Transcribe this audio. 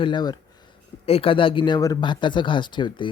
ठेवल्यावर एका दागिन्यावर भाताचा घास ठेवते.